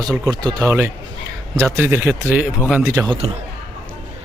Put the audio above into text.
চলাচল করতো তাহলে যাত্রীদের ক্ষেত্রে ভোগান্তিটা হতো না।